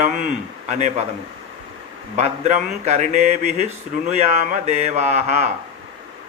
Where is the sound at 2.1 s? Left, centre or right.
Right.